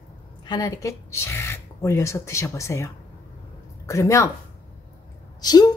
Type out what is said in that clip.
하나 이렇게 촥 올려서 드셔보세요. 그러면 진짜.